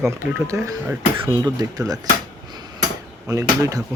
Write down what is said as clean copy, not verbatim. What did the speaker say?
Complete হতে আর একটু সুন্দর দেখতে লাগছে। অনেকগুলোই ঠাকুর।